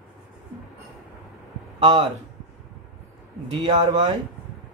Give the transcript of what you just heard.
R dr by।